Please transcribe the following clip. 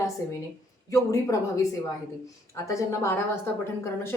सेवेने. एवढी प्रभावी सेवा आहे ती. आता ज्यांना 12 वाजता पठण करणं शक्य